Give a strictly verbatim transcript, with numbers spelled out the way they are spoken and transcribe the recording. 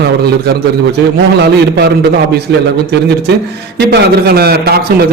அவர்கள் இருக்காருன்னு தெரிஞ்சு போச்சு. மோகன்லால் இருப்பாருன்றது ஆப்வியஸ்லி எல்லாருக்கும் தெரிஞ்சிருச்சு. இப்போ அதற்கான டாக்ஸும்.